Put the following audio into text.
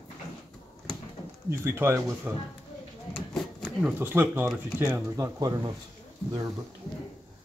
Usually tie it with a slip knot if you can. There's not quite enough there, but.